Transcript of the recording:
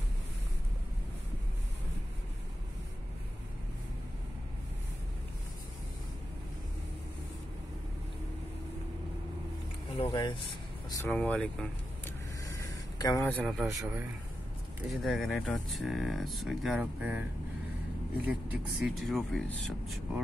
Hello guys, আসসালামু আলাইকুম। কেমন আছেন আপনারা সবাই? এই যে দেখেন, এটা হচ্ছে সৌদি আরবের ইলেকট্রিসিটির অফিস, সবচেয়ে বড়।